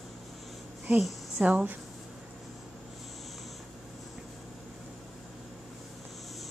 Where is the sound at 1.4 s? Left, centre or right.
Right.